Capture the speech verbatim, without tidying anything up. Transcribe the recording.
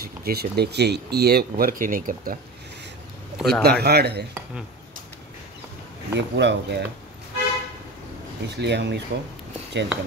जैसे देखिए ये वर्क ही नहीं करता, इतना हार्ड है, ये पूरा हो गया है, इसलिए हम इसको चेंज करना।